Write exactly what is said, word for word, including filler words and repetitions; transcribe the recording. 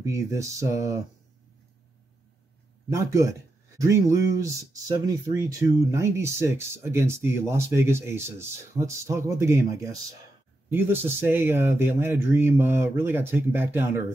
Be this uh, not good. Dream lose seventy-three to ninety-six against the Las Vegas Aces. Let's talk about the game, I guess. Needless to say, uh, the Atlanta Dream uh, really got taken back down to earth.